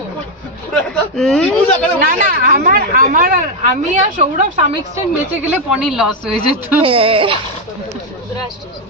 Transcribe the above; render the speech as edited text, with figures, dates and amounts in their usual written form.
না না, আমার আমি আর সৌরভ সাম এক্সটেন্ট বেঁচে গেলে পনির লস হয়ে যেত। হ্যাঁ।